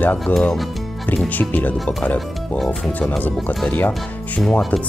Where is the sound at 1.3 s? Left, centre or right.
Left.